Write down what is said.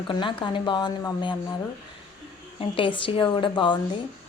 అనుకున్నా, కానీ బాగుంది మమ్మీ అన్నారు. అండ్ టేస్టీగా కూడా బాగుంది.